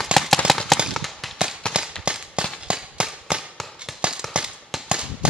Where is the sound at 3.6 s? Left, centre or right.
Centre.